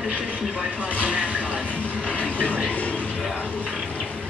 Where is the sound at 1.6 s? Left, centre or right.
Left.